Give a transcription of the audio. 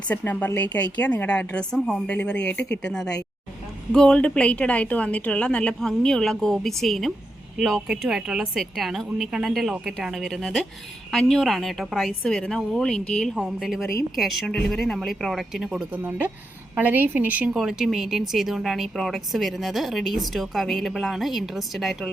WhatsApp നമ്പറിലേക്ക് അയയ്ക്കുക. നിങ്ങളുടെ അഡ്രസ്സും ഹോം ഡെലിവറി ആയിട്ട് കിട്ടുന്നതായി. ഗോൾഡ് പ്ലേറ്റഡ് ആയിട്ട് വന്നിട്ടുള്ള നല്ല ഭംഗിയുള്ള ഗോപി ചെയിനും ലോക്കറ്റുമായിട്ടുള്ള സെറ്റാണ്. ഉണ്ണിക്കണ്ണന്റെ ലോക്കറ്റാണ് വരുന്നത്. 500 ആണ് കേട്ടോ പ്രൈസ് വരുന്നത്. ഓൾ ഇന്ത്യയിൽ ഹോം ഡെലിവറിയും cash on delivery നമ്മൾ ഈ പ്രോഡക്റ്റിന് കൊടുക്കുന്നുണ്ട്. വളരെ finishing quality maintain ചെയ്തുകൊണ്ടാണ് ഈ പ്രോഡക്ട്സ് വരുന്നത്. Ready stock available ആണ്. ഇൻട്രസ്റ്റഡ് ആയിട്ടുള്ള.